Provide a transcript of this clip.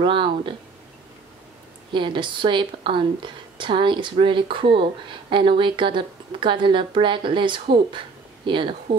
Round. Yeah, the shape on tongue is really cool. And we got the black lace hoop. Yeah, the hoop.